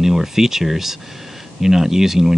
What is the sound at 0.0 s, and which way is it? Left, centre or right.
Speech, centre.